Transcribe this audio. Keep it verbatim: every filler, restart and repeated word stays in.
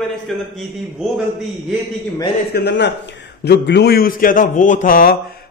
मैंने इसके अंदर की थी वो गलती ये थी कि मैंने इसके अंदर ना जो ग्लू यूज किया था वो था।